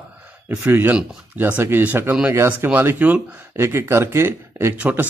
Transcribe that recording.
Effusion. जैसा कि ये शक्ल में गैस के मॉलिक्यूल एक एक करके एक छोटे।